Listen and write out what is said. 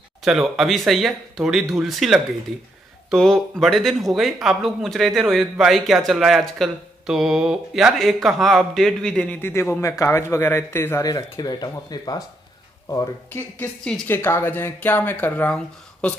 चलो अभी सही है, थोड़ी धूल सी लग गई थी। तो बड़े दिन हो गए, आप लोग पूछ रहे थे रोहित भाई क्या चल रहा है आजकल। तो यार एक कहाँ अपडेट भी देनी थी। देखो मैं कागज़ वगैरह इतने सारे रखे बैठा हूँ अपने पास, और किस चीज़ के कागज़ हैं, क्या मैं कर रहा हूँ। उस।